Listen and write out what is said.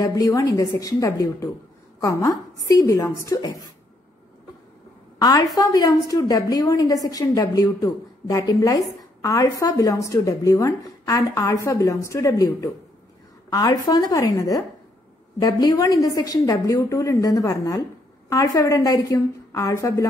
W1 intersection W2, comma C belongs to F. Alpha belongs to W1 intersection W2, that implies alpha belongs to W1 and alpha belongs to W2. Alpha എന്ന് പറയുന്നത് W1 intersection W2 ഉണ്ടെന്ന് പറഞ്ഞാൽ alpha എവിടെ ഉണ്ടായിരിക്കും? Alpha belongs